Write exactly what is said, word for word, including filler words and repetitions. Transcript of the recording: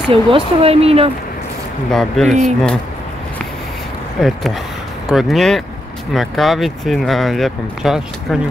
Je ugostila Emina. Da, bili I- smo, eto, kod nje, na kavici, na lijepom čačkanju.